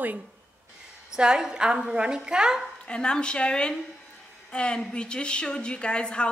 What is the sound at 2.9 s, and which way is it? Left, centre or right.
A woman's voice, centre.